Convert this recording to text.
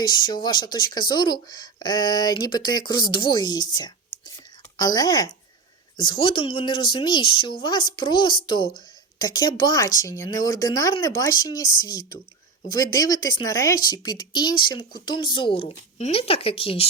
Що ваша точка зору нібито як роздвоюється. Але згодом вони розуміють, що у вас просто таке бачення, неординарне бачення світу. Ви дивитесь на речі під іншим кутом зору, не так, як інші.